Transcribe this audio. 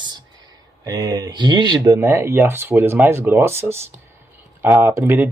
rígida, né? E as folhas mais grossas. A primeira